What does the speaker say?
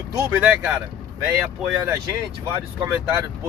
YouTube, né, cara? Vem apoiando a gente, vários comentários.